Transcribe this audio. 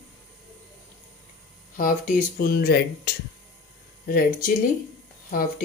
Half teaspoon red chilli, half.